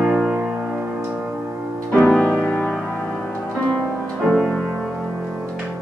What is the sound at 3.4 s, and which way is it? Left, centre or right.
Music, left.